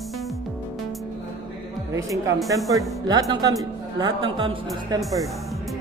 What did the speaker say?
Racing cam, tempered. Lahat ng cams is tempered.